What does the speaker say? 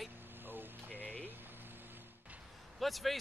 Okay. Let's face